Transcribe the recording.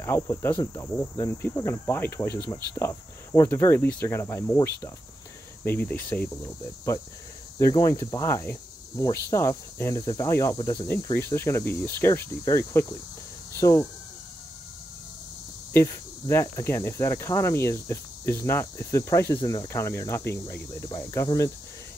Output doesn't double, then people are going to buy twice as much stuff. Or at the very least, they're going to buy more stuff. Maybe they save a little bit, but they're going to buy more stuff, and if the value output doesn't increase, there's going to be a scarcity very quickly. So if that, again, if that economy is, if the prices in the economy are not being regulated by a government,